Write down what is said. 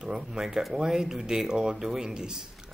Bro. Oh my god, why do they all doing this?